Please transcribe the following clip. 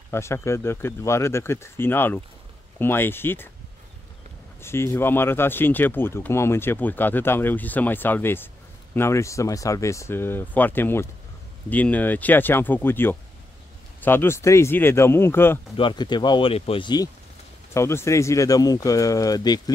Așa că vă arăt decât finalul, cum a ieșit. Și v-am arătat și începutul, cum am început, că atât am reușit să mai salvez. N-am reușit să mai salvez foarte mult din ceea ce am făcut eu. S-a dus 3 zile de muncă, doar câteva ore pe zi. S-au dus 3 zile de muncă de